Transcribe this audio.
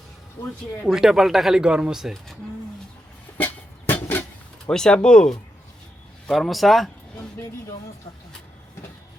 উল্টা পাল্টা খালি গরম হচ্ছে। হয়েছে আব্বু গরমসা? বেরি রমস।